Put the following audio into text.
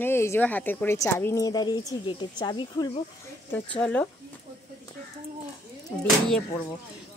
এই যে হাতে করে চাবি নিয়ে দাঁড়িয়েছি, গেটের চাবি খুলবো। তো চলো বেরিয়ে পড়বো।